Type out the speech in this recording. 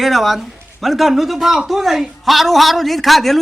રહેવાનું. મને ઘરનું તો ભાવતું નહીં, સારું સારું રીત ખાધેલું.